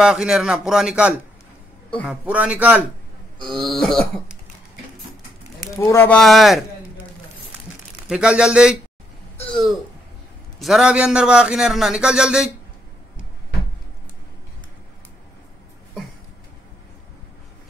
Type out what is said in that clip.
बाकी नहीं रहना, पूरा निकाल। हाँ पूरा निकाल, पूरा बाहर निकल जल्दी, जरा भी अंदर बाकी नहीं रहना, निकल जल्दी।